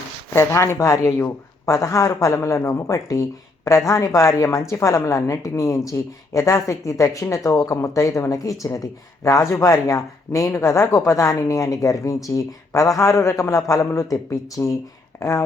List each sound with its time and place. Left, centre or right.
0.3 s speech: left